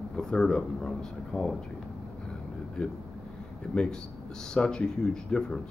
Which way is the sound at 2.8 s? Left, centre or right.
Centre.